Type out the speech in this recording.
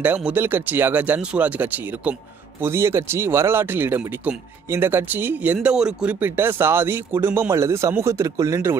முதல் கட்சியாக ஜன் சுராஜ் கட்சி இருக்கும். புதிய கட்சி வரலாற்றில் இடம் பிடிக்கும். இந்த கட்சி எந்த ஒரு குறிப்பிட்ட சாதி, குடும்பம் அல்லது சமூகத்திற்குள் நின்று.